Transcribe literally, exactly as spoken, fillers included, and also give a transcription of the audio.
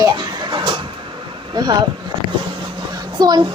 นะครับ ส่วน